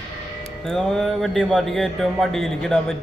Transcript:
ഇത് നമ്മൾ വെഡ്ഡിങ് പാർട്ടിക്ക് ഏറ്റവും അടിയിലേക്ക് ഇടാൻ പറ്റും.